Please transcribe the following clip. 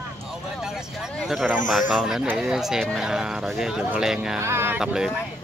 Rất là đông bà con đến để xem đội ghe Vườn Hoa Len tập luyện.